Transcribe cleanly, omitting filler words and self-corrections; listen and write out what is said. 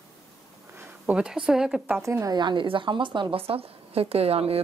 وبتحسوا هيك بتعطينا يعني إذا حمصنا البصل هيك يعني.